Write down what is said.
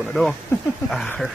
Though.